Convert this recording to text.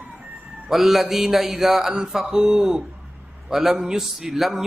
ওয়াল্লাযীনা ইযা আনফাকু ওয়া লাম।